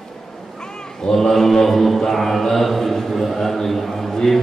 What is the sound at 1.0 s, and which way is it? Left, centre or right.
Mantra, centre.